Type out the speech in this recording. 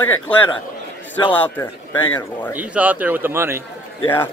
Look at Cleta, still out there, banging it, boy. He's out there with the money. Yeah.